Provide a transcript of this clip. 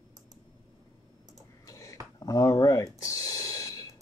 All right.